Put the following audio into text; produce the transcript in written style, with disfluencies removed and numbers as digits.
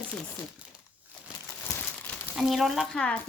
40 อันนี้ลดราคา